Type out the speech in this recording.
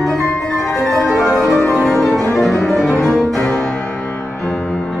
(no speech)